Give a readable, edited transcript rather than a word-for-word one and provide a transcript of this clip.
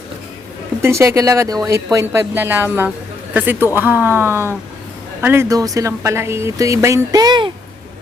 15 shekel agad, o 8.5 na lamang. Tapos ito, alay, 12 lang pala eh. Ito, 20.